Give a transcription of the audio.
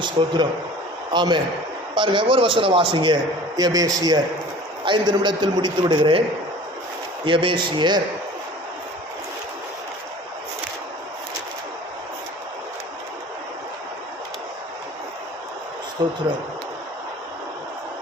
ஸ்தோத்திரம். ஆமென். பாருங்க, ஒரு வசனம் வாசிங்க. எபேசியர் 5 நிமிடத்தில் முடித்து விடுகிறேன். எபேசியர் ஸ்தோத்திரம்.